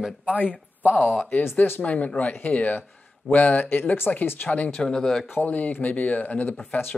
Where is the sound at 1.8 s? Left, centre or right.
Left.